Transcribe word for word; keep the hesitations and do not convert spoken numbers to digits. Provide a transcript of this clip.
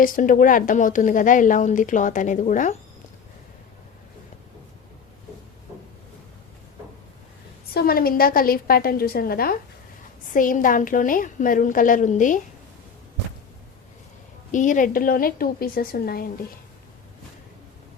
చేస్తుంటే కూడా అర్థమవుతుంది కదా ఎలా ఉంది క్లాత్ అనేది కూడా. సో మనం ఇందాక లీఫ్ ప్యాటర్న్ చూసాం కదా, సేమ్ దాంట్లోనే మెరూన్ కలర్ ఉంది. ఈ రెడ్లోనే టూ పీసెస్ ఉన్నాయండి.